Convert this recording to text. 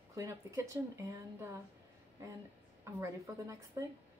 Clean up the kitchen, and I'm ready for the next thing.